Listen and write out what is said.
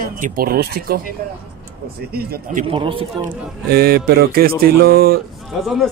Tipo rústico. Tipo rústico. Pero ¿qué estilo?